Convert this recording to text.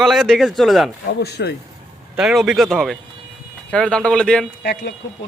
লাগে দেখে চলে যান। অবশ্যই। তাহলে অভিজ্ঞতা হবে। স্যারের দামটা বলে দিন। 1 লক্ষ।